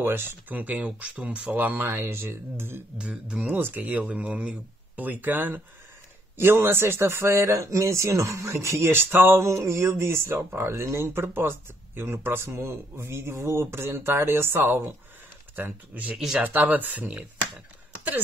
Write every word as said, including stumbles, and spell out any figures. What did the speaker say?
Com quem eu costumo falar mais de, de, de música, ele e o meu amigo Pelicano, ele na sexta-feira mencionou-me aqui este álbum e eu disse-lhe: opa, olha, nem de propósito, eu no próximo vídeo vou apresentar esse álbum. Portanto, e já estava definido. Portanto,